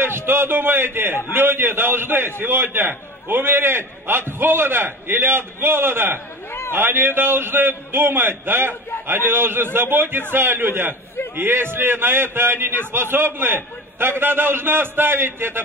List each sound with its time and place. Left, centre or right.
0.0 s a man's voice: right